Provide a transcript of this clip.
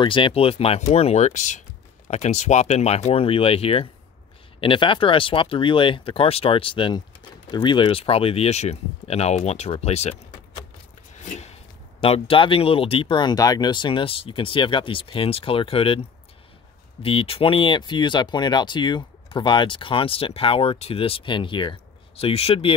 For example, if my horn works, I can swap in my horn relay here. And if after I swap the relay, the car starts, then the relay was probably the issue and I will want to replace it. Now, diving a little deeper on diagnosing this, you can see I've got these pins color-coded. The 20 amp fuse I pointed out to you provides constant power to this pin here. So you should be